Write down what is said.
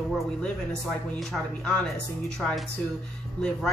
The world we live in, it's like when you try to be honest and you try to live right.